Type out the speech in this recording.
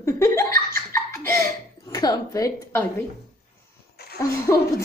Конфет. Айбай.